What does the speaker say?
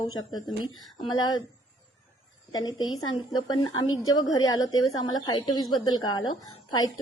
शकता तुम्ही. आम्हाला त्यांनी तेही सांगितलं, पण आम्ही जेव्हा घरी आलो तेव्हाच आम्हाला फायटोवीजबद्दल कळालं.